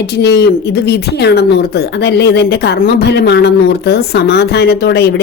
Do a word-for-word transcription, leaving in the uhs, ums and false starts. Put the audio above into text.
നെയും ഇത് വിധിയാണെന്നോർത്ത്, അതല്ല ഇതെന്റെ കർമ്മഫലമാണെന്നോർത്ത് സമാധാനത്തോടെ എവിടെ.